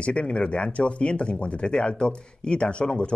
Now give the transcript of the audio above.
7 milímetros de ancho, 153 de alto y tan solo un grosor